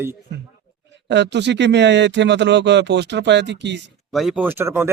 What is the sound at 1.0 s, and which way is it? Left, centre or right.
Speech, right.